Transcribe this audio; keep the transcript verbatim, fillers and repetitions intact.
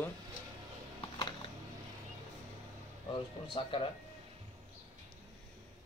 ஒரு ஸ்பூன் சர்க்கரை.